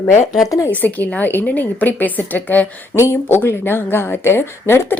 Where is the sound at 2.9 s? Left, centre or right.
Left.